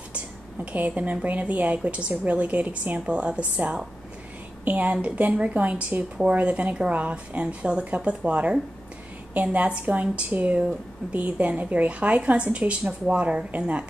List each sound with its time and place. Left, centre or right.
0.7 s a woman's voice: right